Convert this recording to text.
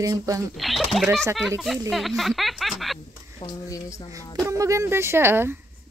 Yung pang brush sa kilikili. Panglinis ng mga Pero maganda siya ah.